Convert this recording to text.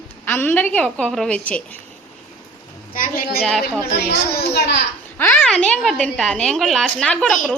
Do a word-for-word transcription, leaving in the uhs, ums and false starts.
అందరికీ ఒక్కొక్కరు ఇచ్చేయి. జాగ్రత్త ఓపెన్ చేసుకో. ఆ, నేను కూడా తింటా, నేను కూడా లాస్ట్. నాకు కూడా ఒక.